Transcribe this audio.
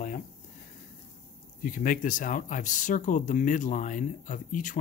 Lamp. If you can make this out, I've circled the midline of each one.